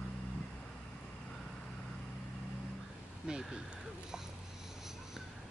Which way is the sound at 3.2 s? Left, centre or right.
Centre.